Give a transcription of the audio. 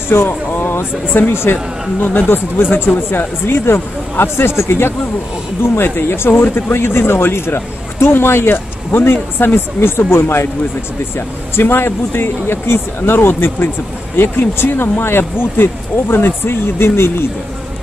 Що самі ще, ну, не досить визначилися з лідером, а все ж таки, як ви думаєте, якщо говорити про єдиного лідера, хто має, вони самі між собою мають визначитися, чи має бути якийсь народний принцип, яким чином має бути обраний цей єдиний лідер?